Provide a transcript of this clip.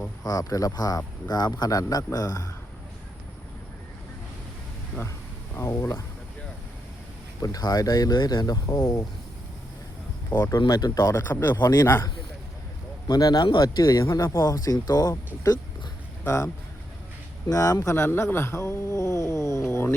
ภาพแต่ละภาพงามขนาดนักเนอะ เอาละ เปิ้นถ่ายได้เลยนะ โอ้ ผ่อต้นไม้ต้นตอกนะครับเนอะ ผ่อนี่นะ เหมือนในหนังก็จื้ออย่างนั้นนะ ผ่อสิงโตตึก งาม งามขนาดนักนะ โอ้ น